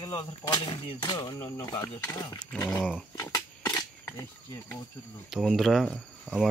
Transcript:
ওদের কলিং দিয়েছে অন্য অন্য কাজে সব। ও এসছে প্রচুর লোক। তো বন্ধুরা, আমার।